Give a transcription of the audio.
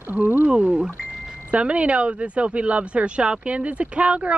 Ooh. Somebody knows that Sophie loves her Shopkins. It's a cowgirl.